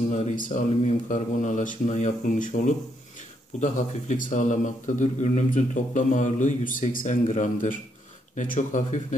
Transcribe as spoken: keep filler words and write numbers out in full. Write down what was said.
Kısımları ise alüminyum karbon alaşımdan yapılmış olup bu da hafiflik sağlamaktadır. Ürünümüzün toplam ağırlığı yüz seksen gramdır. Ne çok hafif ne